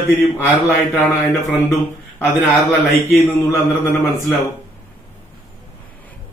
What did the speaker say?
തിരിയും ആരെല്ലായിട്ടാണ് അതിന്റെ ഫ്രണ്ടും അതിന് ആരെല്ലാം ലൈക്ക് ചെയ്യുന്നുള്ള അന്നേരം തന്നെ മനസ്സിലാവും.